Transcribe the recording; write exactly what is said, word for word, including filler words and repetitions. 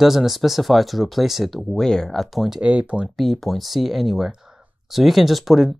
Doesn't specify to replace it where, at point A, point B, point C, anywhere. So you can just put it